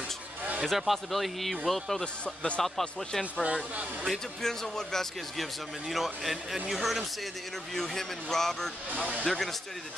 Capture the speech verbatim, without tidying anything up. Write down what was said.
Is there a possibility he will throw the, the southpaw switch in for? It depends on what Vasquez gives him, and you know, and, and you heard him say in the interview, him and Robert, they're going to study the